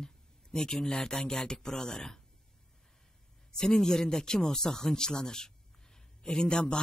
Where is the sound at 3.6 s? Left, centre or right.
Left.